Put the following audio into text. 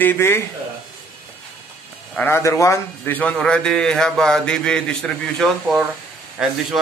DB. Another one. This one already have a DB distribution for, and this one.